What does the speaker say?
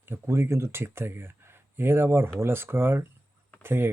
20 কিন্তু ঠিক থাকে। এর আবার হোল স্কোয়ার থেকে।